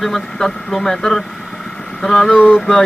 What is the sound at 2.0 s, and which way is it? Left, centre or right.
Vehicle, centre.